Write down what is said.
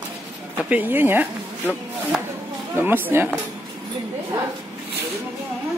Tapi iya nya, lemesnya.